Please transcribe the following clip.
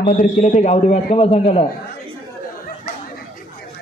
आमंत्रित केले ते गावदेवी हातखंबा संघाला.